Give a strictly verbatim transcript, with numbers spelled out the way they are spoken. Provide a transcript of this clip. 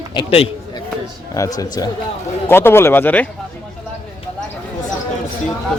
একটাই? আচ্ছা আচ্ছা, কত বলে বাজারে?